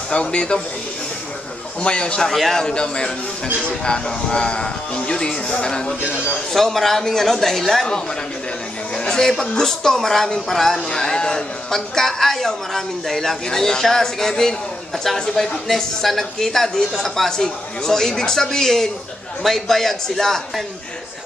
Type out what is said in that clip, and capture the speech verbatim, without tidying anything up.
Tawag dito, umayaw siya kasi Ayaw. ano daw, mayroon siyang kasi, ano, ah, injury, ganun, ganun daw. So maraming ano, dahilan. Oo, maraming dahilan yun. Ganun. Kasi pag gusto, maraming paraan, mga idol. Pagka ayaw, maraming dahilan. Kita niyo siya, si Kevin, at saka si Bay Fitness sa nagkita dito sa Pasig. So ibig sabihin, may bayag sila.